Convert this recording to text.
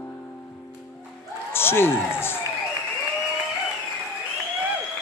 Jesus.